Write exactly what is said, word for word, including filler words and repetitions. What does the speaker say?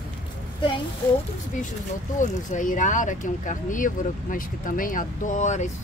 Tem outros bichos noturnos, a irara, que é um carnívoro, mas que também adora.